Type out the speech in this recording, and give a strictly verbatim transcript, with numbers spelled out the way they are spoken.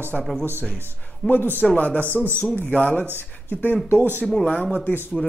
Mostrar para vocês. Uma do celular da Samsung Galaxy, que tentou simular uma textura.